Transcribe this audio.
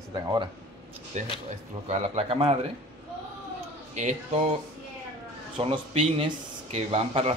Necesitan ahora. Esto es lo que va a la placa madre. Estos son los pines que van para las